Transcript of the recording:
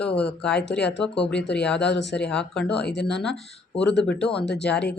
ಕಾಯಿ ತುರಿ ಅಥವಾ ಕೊಬ್ಬರಿ ತುರಿ ಯಾವುದಾದ್ರೂ ಸರಿ ಹಾಕ್ಕೊಂಡು ಇದನ್ನು ಹುರಿದು ಬಿಟ್ಟು ಒಂದು ಜಾರಿಗೆ.